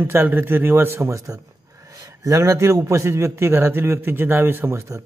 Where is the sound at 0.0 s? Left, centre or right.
Right.